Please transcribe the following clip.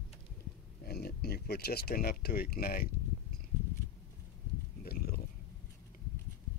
And you put just enough to ignite the little.